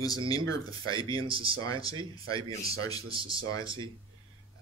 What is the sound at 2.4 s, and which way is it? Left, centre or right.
Speech, centre.